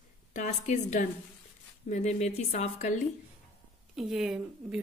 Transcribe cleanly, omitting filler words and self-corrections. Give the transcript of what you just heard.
Task is done. मैंने मेथी साफ कर ली। ये।